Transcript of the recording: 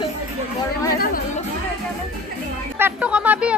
পেটটো কমাবি।